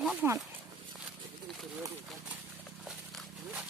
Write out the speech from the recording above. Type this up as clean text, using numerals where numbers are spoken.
ฮ้อน